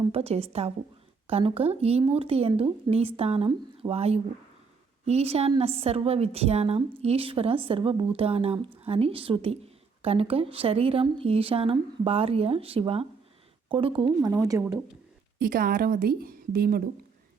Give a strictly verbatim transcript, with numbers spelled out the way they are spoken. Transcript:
చేస్తావు. కనుక ఈ మూర్తి యందు నీ స్థానం వాయువు. ఈశాన్నస్సర్వ విద్యానాం ఈశ్వర సర్వభూతానాం అని శృతి. కనుక శరీరం ఈశానం, భార్య శివ, కొడుకు మనోజవుడు. ఇక ఆరవది భీముడు.